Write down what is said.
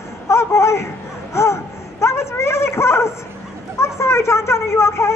Oh boy, oh, that was really close. I'm sorry, John John, are you okay?